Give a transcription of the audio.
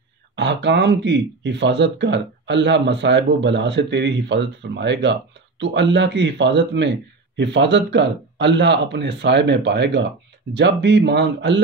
अहकाम की हिफाजत कर, अल्लाह मसाइब व बला से तेरी हिफाजत फरमाएगा। तू अल्लाह की हिफाजत में हिफाजत कर, अल्लाह अपने साए में पाएगा। जब भी मांग अल्लाह।